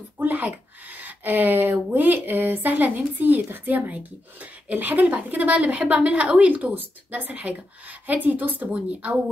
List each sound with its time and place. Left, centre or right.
0.2 s speech: right